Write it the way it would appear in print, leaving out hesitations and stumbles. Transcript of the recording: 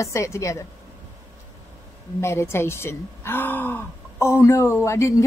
Let's say it together. Meditation. Oh no, I didn't.